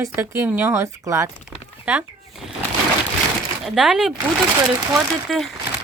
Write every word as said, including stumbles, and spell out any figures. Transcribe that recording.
Ось такий в нього склад. Так? Далі буду переходити.